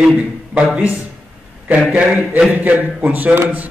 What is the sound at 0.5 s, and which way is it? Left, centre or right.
Speech, centre.